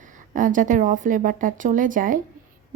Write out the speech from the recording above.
যাতে র ফ্লেভারটা চলে যায়।